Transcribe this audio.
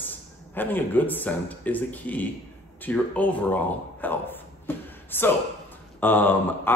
Having a good scent is a key to your overall health. So,